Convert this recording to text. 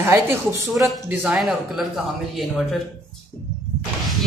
नहायत ही खूबसूरत डिज़ाइन और कलर का हामिल ये इन्वर्टर।